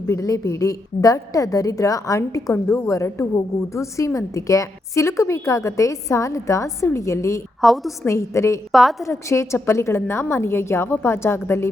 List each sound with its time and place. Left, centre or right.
0.1 s a woman's voice: left
1.8 s a woman's voice: left
7.6 s a woman's voice: centre
8.0 s a woman's voice: left
8.7 s a woman's voice: centre
9.0 s a woman's voice: left